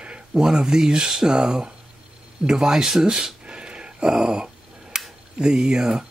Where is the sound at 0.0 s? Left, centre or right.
Right.